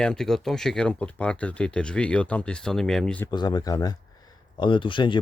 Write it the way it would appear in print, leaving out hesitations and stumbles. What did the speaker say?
Miałem tylko tą siekierą podparte tutaj te drzwi i od tamtej strony miałem nic nie pozamykane. One tu wszędzie.